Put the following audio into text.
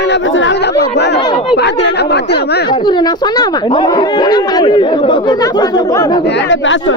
நான் சொன்னான். பேச.